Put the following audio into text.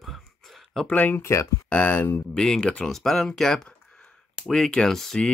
A plain cap, and being a transparent cap, we can see